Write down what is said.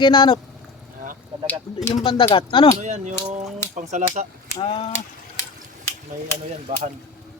Na ano? Pandagat. Yung pandagat. Ano? Ano yan, yung pangsalasa. Ah, May ano yan, bahan.